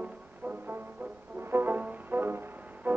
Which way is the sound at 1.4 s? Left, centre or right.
Right.